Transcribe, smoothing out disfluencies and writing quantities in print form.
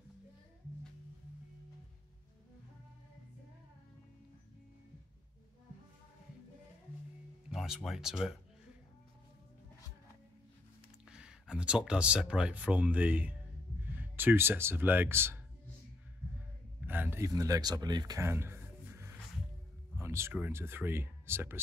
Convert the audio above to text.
Nice weight to it. And the top does separate from the two sets of legs, and even the legs, I believe, can unscrew into three separate.